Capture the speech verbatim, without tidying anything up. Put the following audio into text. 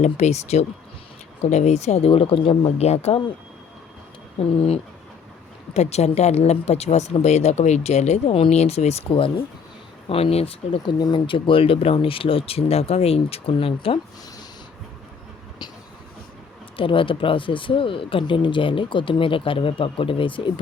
Paste కూడా వేసి అది కూడా కొంచెం మగ్గాక పచ్చి అంటే అల్లం పచ్చివాసన పోయేదాకా వెయిట్ చేయాలి. ఆనియన్స్ వేసుకోవాలి. ఆనియన్స్ కూడా కొంచెం మంచిగా గోల్డ్ బ్రౌనిష్లో వచ్చిందాక వేయించుకున్నాక తర్వాత ప్రాసెస్ కంటిన్యూ చేయాలి. కొత్తిమీర, కరివేపాకు కూడా వేసి. ఇప్పుడు.